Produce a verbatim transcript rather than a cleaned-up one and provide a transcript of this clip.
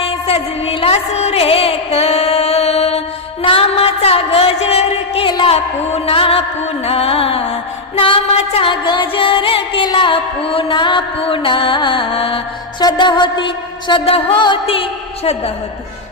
सजविला सुरेख. नामाचा गजर केला पुन्हा पुन्हा, नामाचा गजर केला पुन्हा पुन्हा. श्रद्धा होती, श्रद्धा होती, श्रद्धा होती.